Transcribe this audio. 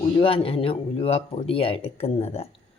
ഉലുവ ഞാൻ ഉലുവ പൊടിയാണ് എടുക്കുന്നത്.